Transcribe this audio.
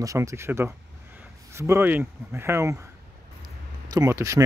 Odnoszących się do zbrojeń. Mamy hełm. Tu motyw śmierci.